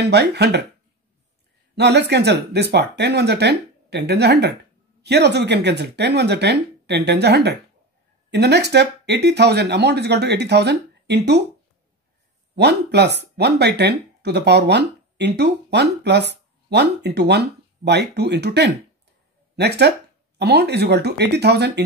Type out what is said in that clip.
by 100. Now let's cancel this part. 10 ones are 10, 10 tens are 100. Here also we can cancel. 10 ones are 10, 10 tens are 100. In the next step, 80,000 amount is equal to 80,000 into 1 plus 1 by 10 to the power 1 into 1 plus 1 into 1 by 2 into 10. Next step, amount is equal to 80,000.